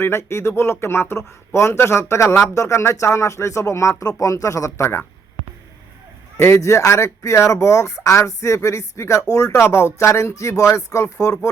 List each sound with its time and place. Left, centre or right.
0.0 s speech: left
6.4 s speech: left